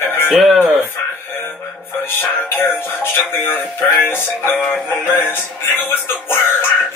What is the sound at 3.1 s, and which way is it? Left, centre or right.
Speech, left.